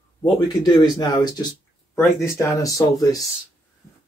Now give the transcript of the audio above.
What we can do is now is just break this down and solve this.